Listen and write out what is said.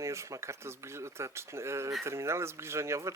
Już ma kartę te terminale zbliżeniowe.